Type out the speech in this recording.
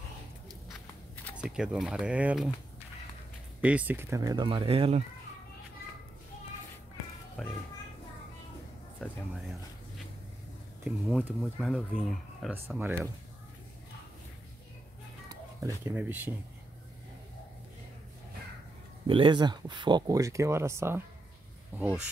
Esse aqui é do amarelo. Esse aqui também é do amarelo. Olha aí. Essa amarela. Tem muito, muito mais novinho. Araçá amarelo. Olha aqui minha bichinha aqui. Beleza? O foco hoje aqui é o araçá roxo.